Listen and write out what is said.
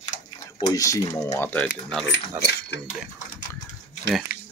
美味しいもんを与えてならしくんで。ね。